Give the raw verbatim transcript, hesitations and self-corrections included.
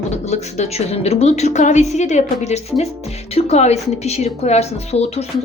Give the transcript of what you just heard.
Bunu ılık suda çözündürün. Bunu Türk kahvesiyle de yapabilirsiniz. Türk kahvesini pişirip koyarsınız, soğutursunuz.